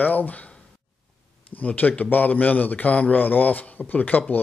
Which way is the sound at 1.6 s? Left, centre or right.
Left.